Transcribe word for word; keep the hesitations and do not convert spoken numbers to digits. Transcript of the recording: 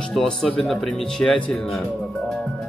Что особенно примечательно,